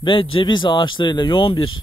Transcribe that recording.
ve ceviz ağaçlarıyla yoğun bir